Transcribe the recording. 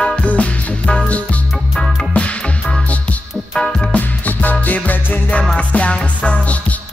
The brethren them a skank so.